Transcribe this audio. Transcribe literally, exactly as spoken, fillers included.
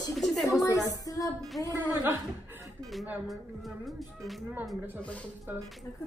Și ce te-ai măsurat? Slăbesc. Mâna. Glumeam, glumeam, nu știu, nu m-am îngrășat acum stă.